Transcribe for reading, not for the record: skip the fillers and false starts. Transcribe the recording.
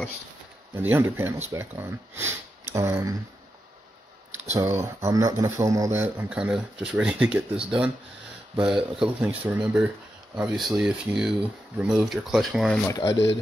And the underpanels back on. So I'm not going to film all that. I'm kind of just ready to get this done. But a couple things to remember. Obviously, if you removed your clutch line like I did,